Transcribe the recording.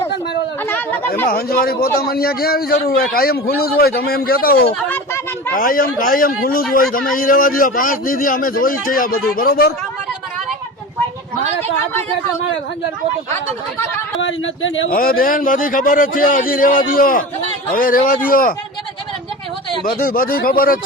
અને આ લગન એમાં હંજવારી પોતા મનિયા ક્યાં આવી જરૂર હોય? કાયમ ખુલ્લું જ હોય. તમે એમ કહેતા હો, કાયમ કાયમ ખુલ્લું જ હોય. તમે એ રેવા દો. 5 દીથી અમે જોઈ જ છે આ બધું, બરોબર? મારે તો હાથ દુખે એટલે મારે હંજવારી પોતું તમારી નથી બેન એવું. હવે બેન, બધી ખબર જ છે, હજી રેવા દ્યો, હવે રેવા દ્યો. બધું બધું ખબર જ.